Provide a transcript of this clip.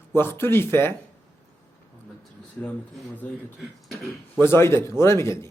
Ve ihtulife Selametun ve zaidetun. Ve zaidetun. Oraya mı geldi?